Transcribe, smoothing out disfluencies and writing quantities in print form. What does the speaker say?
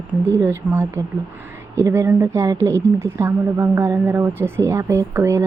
ఈరోజు మార్కెట్లో. 22 క్యారెట్ల 8 గ్రాముల బంగారం ధర వచ్చేసి 51,000.